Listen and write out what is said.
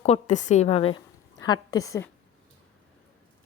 করতেছে, এইভাবে হাঁটতেছে।